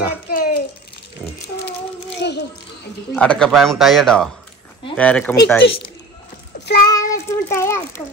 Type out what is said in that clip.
അടക്കപ്പായ മുട്ടായി കേട്ടോ, പേരക്ക മുട്ടായി. ഫ്ലേവേഴ്സ് മുട്ടായി.